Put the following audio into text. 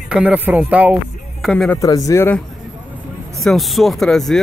Câmera frontal, câmera traseira, sensor traseiro.